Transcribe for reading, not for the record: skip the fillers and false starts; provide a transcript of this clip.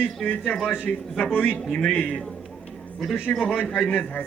Здійснюються ваші заповітні мрії. У душі вогонь хай не згасає.